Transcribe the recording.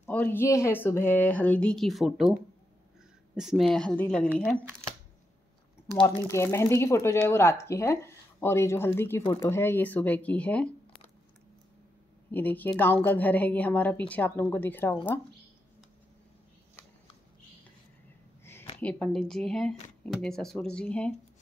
और ये है सुबह हल्दी की फ़ोटो, इसमें हल्दी लग रही है, मॉर्निंग की है। मेहंदी की फ़ोटो जो है वो रात की है और ये जो हल्दी की फ़ोटो है ये सुबह की है। ये देखिए गांव का घर है ये हमारा, पीछे आप लोगों को दिख रहा होगा। ये पंडित जी हैं, ये मेरे ससुर जी हैं।